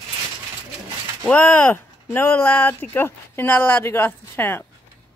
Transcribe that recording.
Whoa! No allowed to go. You're not allowed to go off the tramp.